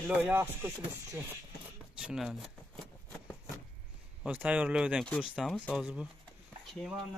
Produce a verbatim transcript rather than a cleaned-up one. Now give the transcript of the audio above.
Loy yaxshi qo'shilishi uchun. Tushunarli. Hozir tayyor loydan ham ko'rsatamiz. Hozir bu Keyin.